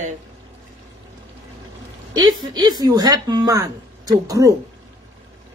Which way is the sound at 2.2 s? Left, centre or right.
Centre.